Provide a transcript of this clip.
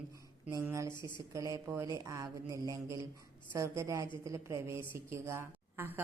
നിങ്ങൾ ശിശുക്കളെപ്പോലെ ആകുന്നില്ലെങ്കിൽ സ്വർഗരാജ്യത്തിൽ പ്രവേശിക്കുക.